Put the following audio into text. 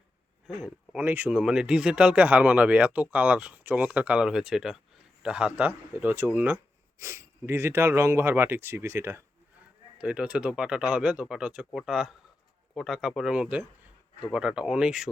হ্যাঁ, অনেক সুন্দর, মানে ডিজিটালকে হার মানাবে, এত কালার, চমৎকার কালার হয়েছে এটা। এটা হাতা, এটা হচ্ছে ওড়না। ডিজিটাল রংবাহার batik three piece এটা। তো এটা হচ্ছে দোপাটাটা হবে, দোপাটা হচ্ছে কোটা কোটা কাপড়ের মধ্যে, দোপাটাটা অনেক সুন্দর।